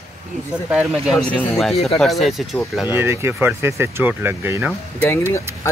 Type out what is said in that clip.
ये सर पैर में गैंग्रीन हुआ है सर, फरसे से चोट लगा। ये देखिए फरसे से चोट लग गई ना, गैंग्रीन।